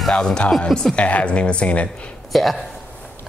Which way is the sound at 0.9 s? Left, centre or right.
Left.